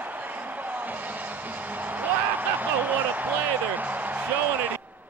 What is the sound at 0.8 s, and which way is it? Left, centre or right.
Music, right.